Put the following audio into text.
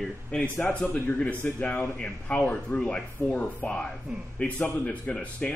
And it's not something you're going to sit down and power through like 4 or 5. It's something that's going to stand.